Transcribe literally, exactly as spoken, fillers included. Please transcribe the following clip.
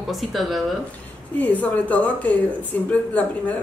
Cositas, ¿verdad? Sí, sobre todo que siempre la primera